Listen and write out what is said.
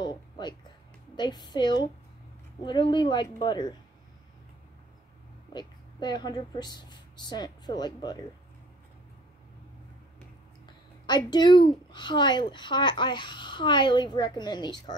Like, they feel literally like butter. Like, they 100% feel like butter. I highly recommend these cards.